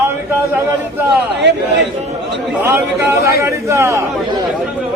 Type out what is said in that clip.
महाविकास आघाडीचा, महाविकास आघाडीचा.